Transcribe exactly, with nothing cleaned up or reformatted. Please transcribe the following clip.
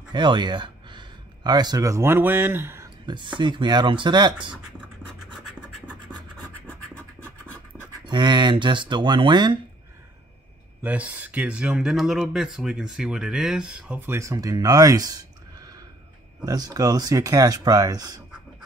Hell yeah. All right, so it goes one win. Let's see, can we add on to that? And just the one win. Let's get zoomed in a little bit so we can see what it is. Hopefully something nice. Let's go. Let's see a cash prize.